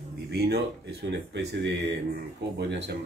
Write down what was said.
Divino, es una especie de, ¿cómo podrían llamar?